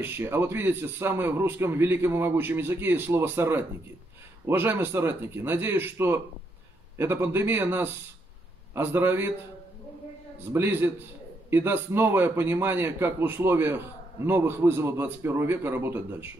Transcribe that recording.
А вот видите, самое в русском великом и могучем языке есть слово «соратники». Уважаемые соратники, надеюсь, что эта пандемия нас оздоровит, сблизит и даст новое понимание, как в условиях новых вызовов 21 века работать дальше.